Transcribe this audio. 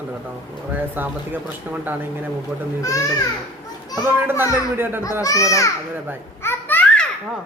കേട്ടോ. കുറേ സാമ്പത്തിക പ്രശ്നം കൊണ്ടാണ് ഇങ്ങനെ മുമ്പോട്ട് നീണ്ടു നീണ്ടു പോകുന്നത്. അപ്പോൾ വീണ്ടും നല്ലൊരു വീഡിയോ ആയിട്ട് അടുത്ത പ്രാവശ്യം വരാം. അതുവരെ ബൈ. ആ.